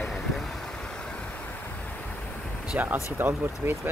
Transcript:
Dus ja, als je het antwoord weet.